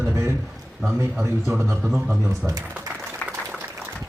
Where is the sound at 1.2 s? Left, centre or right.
Right.